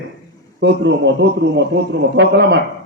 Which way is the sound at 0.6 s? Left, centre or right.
Right.